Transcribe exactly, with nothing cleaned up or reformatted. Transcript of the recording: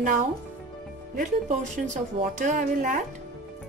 Now little portions of water I will add.